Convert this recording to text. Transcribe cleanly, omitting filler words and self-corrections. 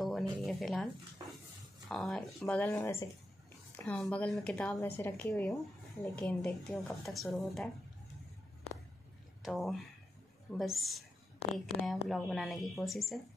हो नहीं रही है फ़िलहाल। और बगल में वैसे, हाँ, बगल में किताब वैसे रखी हुई हूँ, लेकिन देखती हूँ कब तक शुरू होता है। तो बस एक नया ब्लॉग बनाने की कोशिश है।